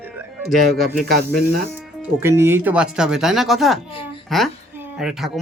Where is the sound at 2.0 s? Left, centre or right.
Centre.